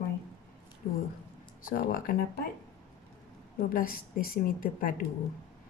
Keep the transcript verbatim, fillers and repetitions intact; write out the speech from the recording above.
Dua. So awak akan dapat dua belas desimeter padu.